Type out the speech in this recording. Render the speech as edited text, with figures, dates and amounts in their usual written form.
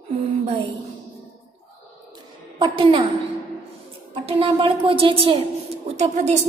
મુંબઈ. પટના. પટના બાળકો જે છે ઉત્તર પ્રદેશ.